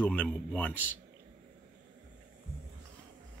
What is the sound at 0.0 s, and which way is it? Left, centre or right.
Speech, centre.